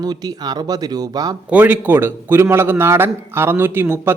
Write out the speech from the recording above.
660 രൂപ. കോഴിക്കോട് കുരുമുളക് നാടൻ 630.